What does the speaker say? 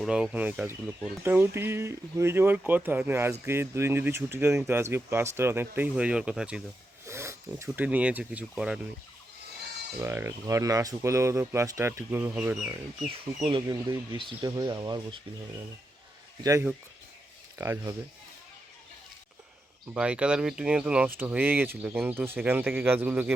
ওরাও ওখানে ওই কাজগুলো করবে। মোটামুটি হয়ে যাওয়ার কথা। মানে আজকে দুদিন যদি ছুটিটা নিত, আজকে প্লাস্টার অনেকটাই হয়ে যাওয়ার কথা ছিল। ছুটি নিয়েছে, কিছু করার নেই। এবার ঘর না শুকোলেও তো প্লাস্টার ঠিকভাবে হবে না। একটু শুকোলো, কিন্তু এই বৃষ্টিটা হয়ে আবার মুশকিল হয়ে গেল। যাই হোক, কাজ হবে। বাইকালার পিটুনিয়া তো নষ্ট হয়েই গেছিলো, কিন্তু সেখান থেকে গাছগুলোকে।